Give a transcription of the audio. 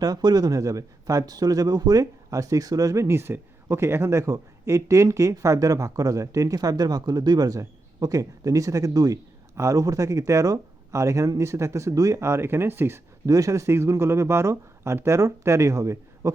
পরিবর্তন হয়ে যাবে, 5 চলে যাবে উপরে আর 6 চলে আসবে নিচে। ওকে, এখন দেখো এই 10কে 5 দ্বারা ভাগ করা যায়, 10কে 5 দ্বারা ভাগ করলে দুইবার যায়। ওকে, তো নিচে থাকে 2 আর উপরে থাকে কি 13, আর এখানে নিচে থাকতেছে 2 আর এখানে 6, 2-এর সাথে 6 গুণ করলে হবে 12 আর 13 13ই হবে।